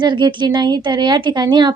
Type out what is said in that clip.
जर घेतली नाही तर या ठिकाणी.